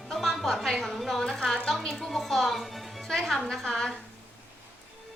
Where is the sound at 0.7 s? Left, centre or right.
Centre.